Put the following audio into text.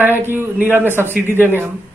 है कि नीरा में सब्सिडी देंगे हम।